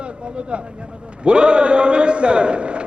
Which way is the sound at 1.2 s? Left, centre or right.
Right.